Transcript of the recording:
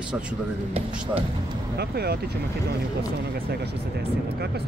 Sad ću da vidim šta je. Kako je otići u Makedoniju posle onoga svega što se desilo? Kakva su